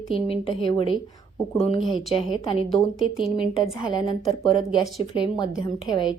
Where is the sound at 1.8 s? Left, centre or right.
Centre.